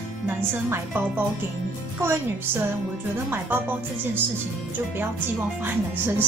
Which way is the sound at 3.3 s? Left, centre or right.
Right.